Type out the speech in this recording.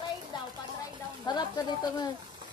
Try daw, patry daw. Harap ka dito, Mer.